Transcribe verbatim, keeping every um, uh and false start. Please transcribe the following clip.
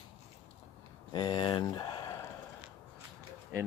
And in